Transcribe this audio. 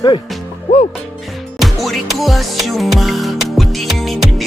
Hey, woo. Uri kuasuma kuti ini.